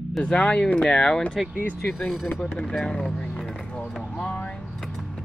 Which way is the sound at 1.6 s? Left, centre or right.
Left.